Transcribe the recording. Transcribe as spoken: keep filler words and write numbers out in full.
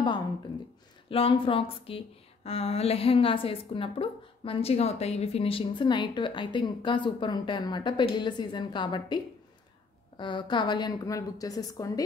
బాగుంటుంది. లాంగ్ ఫ్రాక్స్కి, లెహెంగాస్ వేసుకున్నప్పుడు మంచిగా అవుతాయి ఇవి ఫినిషింగ్స్. నైట్ అయితే ఇంకా సూపర్ ఉంటాయి అన్నమాట. పెళ్ళిళ్ళ సీజన్ కాబట్టి కావాలి అనుకున్న వాళ్ళు బుక్ చేసేసుకోండి.